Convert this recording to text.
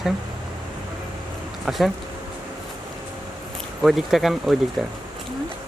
আসেন, ওই দিক তাকান, ওই দিক তাকান।